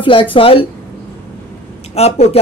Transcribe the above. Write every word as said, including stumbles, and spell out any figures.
Flax oil आपको क्या।